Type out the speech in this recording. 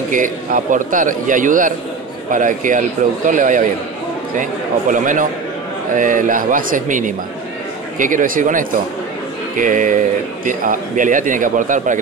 Que aportar y ayudar para que al productor le vaya bien, ¿sí? O por lo menos las bases mínimas. ¿Qué quiero decir con esto? Que Vialidad tiene que aportar para que